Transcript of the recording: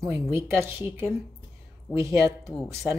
When we cut chicken, we had to